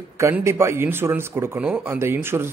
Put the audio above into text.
கண்டிப்பாக இன்சூரன்ஸ் கொடுக்கணும். அந்த இன்சூரன்ஸ்.